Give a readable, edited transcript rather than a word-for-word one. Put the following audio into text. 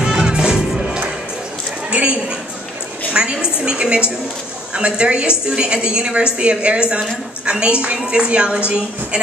Good evening. My name is Tamika Mitchell. I'm a third-year student at the University of Arizona. I majored in physiology and